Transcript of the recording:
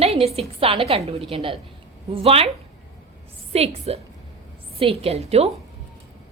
ഇനി 6 ആണ് കണ്ടുപിടിക്കേണ്ടത്. 1 6 equal to.